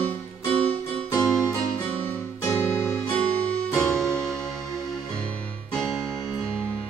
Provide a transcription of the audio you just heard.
(no speech)